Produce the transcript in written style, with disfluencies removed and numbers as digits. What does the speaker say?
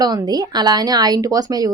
ఉంది. అలా అని ఆ ఇంటి కోసమే.